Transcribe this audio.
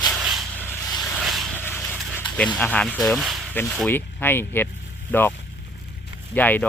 เป็นอาหารเสริมเป็นปุ๋ยให้เห็ดดอก ใหญ่ด